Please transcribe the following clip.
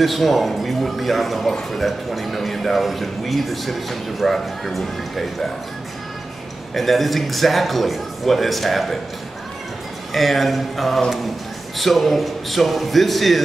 This loan, we would be on the hook for that $20 million, and we, the citizens of Rochester, would repay that. And that is exactly what has happened. And so this is.